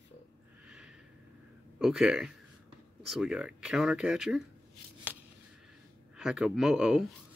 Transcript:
Okay, so we got Counter Catcher, Hakamo-o,